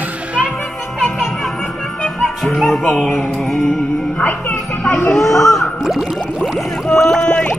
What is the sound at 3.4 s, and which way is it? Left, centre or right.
Music, centre.